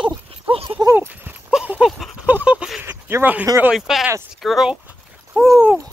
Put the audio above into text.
You're running really fast, girl. Woo.